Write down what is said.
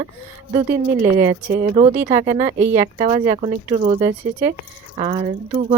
2-3 দিন লেগে যাচ্ছে, রোদই থাকে না। এই একটা বাজে এখন একটু রোদ এসেছে, আর 2 ঘন্টা।